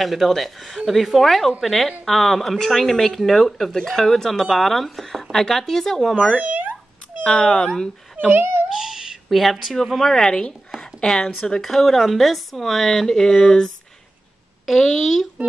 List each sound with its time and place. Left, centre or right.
0.0 s speech: centre
6.3 s a sound: right
7.2 s speech: left
8.3 s speech: right
8.7 s cat: centre
9.3 s speech: centre
10.8 s a sound: centre
11.6 s speech: centre
14.7 s speech: centre